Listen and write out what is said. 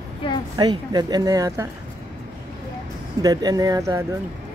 Yes. Ay, dead end na yata. Dead end na yata doon.